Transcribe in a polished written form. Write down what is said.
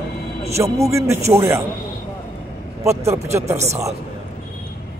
जम्मू गी नचोड़ेआ 72-75 साल।